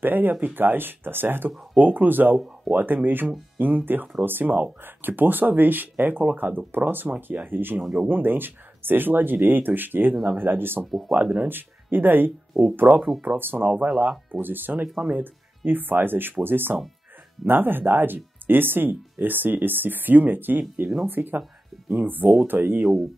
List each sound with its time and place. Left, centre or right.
0.0 s speech: right
1.5 s speech: centre
1.8 s speech: right
7.8 s speech: centre
8.1 s speech: right
10.9 s speech: centre
11.1 s speech: centre
11.4 s speech: right
13.7 s speech: right
14.3 s speech: right
21.4 s music: centre
22.0 s speech: right
22.8 s speech: centre